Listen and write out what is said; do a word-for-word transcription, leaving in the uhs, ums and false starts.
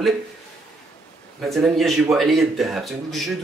لك مثلا يجب علي الذهاب، تنقول لك je.